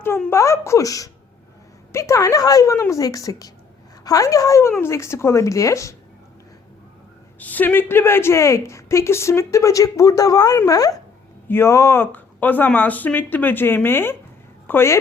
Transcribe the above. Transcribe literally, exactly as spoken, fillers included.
Kaplumbağa, kuş. Bir tane hayvanımız eksik. Hangi hayvanımız eksik olabilir? Sümüklü böcek. Peki sümüklü böcek burada var mı? Yok. O zaman sümüklü böceğimi koyabilirim.